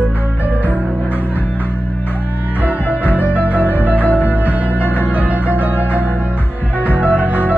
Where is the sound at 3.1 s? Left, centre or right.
Right.